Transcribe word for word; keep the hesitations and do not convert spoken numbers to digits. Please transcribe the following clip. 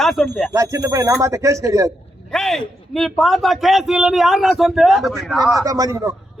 யார் சொன்னது? நான் சின்ன பையன், நான் பார்த்த கேஸ் கிடையாது. ஏய், நீ பார்த்தா கேஸ் இல்லைன்னு யாருடா சொன்னது? நம்ம தீர்ப்பு நம்ம தான் மதிக்கணும்.